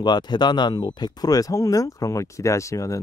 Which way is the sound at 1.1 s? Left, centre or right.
Left.